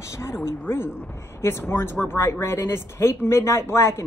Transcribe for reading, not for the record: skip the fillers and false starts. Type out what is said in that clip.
Shadowy room. His horns were bright red and his cape midnight black, and